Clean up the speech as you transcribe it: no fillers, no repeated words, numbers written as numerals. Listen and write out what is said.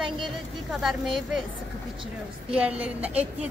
Geldiği kadar meyve sıkıp içiriyoruz. Diğerlerinde et.